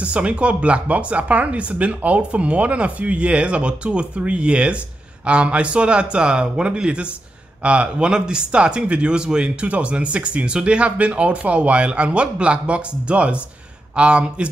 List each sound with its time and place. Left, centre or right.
0.0 s speech: right